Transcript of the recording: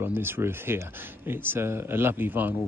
On this roof here, it's a lovely vinyl.